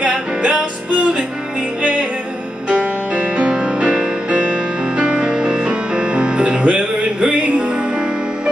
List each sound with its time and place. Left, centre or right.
1.8 s music: right
3.3 s music: right